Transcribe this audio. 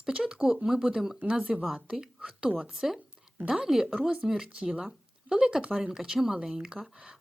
Спочатку ми будемо називати, хто це, далі розмір тіла, велика тваринка чи маленька,